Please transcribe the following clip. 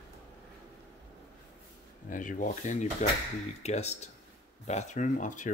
And as you walk in, you've got the guest bathroom off to your